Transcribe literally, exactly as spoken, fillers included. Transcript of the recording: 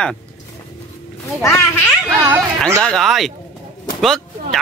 Thẳng tới rồi. Quất.